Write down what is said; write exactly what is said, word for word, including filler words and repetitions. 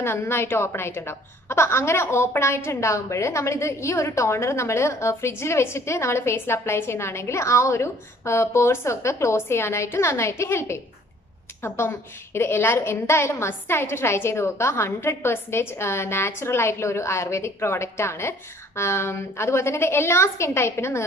നന്നായിട്ട് ഓപ്പൺ ആയിട്ടുണ്ടാവും. അപ്പൊ അങ്ങനെ ഓപ്പൺ ആയിട്ടുണ്ടാകുമ്പോൾ നമ്മളിത് ഈ ഒരു ടോണർ നമ്മൾ ഫ്രിഡ്ജിൽ വെച്ചിട്ട് നമ്മൾ ഫേസിൽ അപ്ലൈ ചെയ്യുന്നതാണെങ്കിൽ ആ ഒരു പോഴ്സ് ഒക്കെ ക്ലോസ് ചെയ്യാനായിട്ട് നന്നായിട്ട് ഹെൽപ്പ് ചെയ്യും. അപ്പം ഇത് എല്ലാവരും എന്തായാലും മസ്റ്റ് ആയിട്ട് ട്രൈ ചെയ്ത് നോക്കുക. Hundred percentage natural ആയിട്ടുള്ള ഒരു ആയുർവേദിക് പ്രോഡക്റ്റ് ആണ്. ആം, അതുപോലെ തന്നെ ഇത് എല്ലാ സ്കിൻ ടൈപ്പിനും.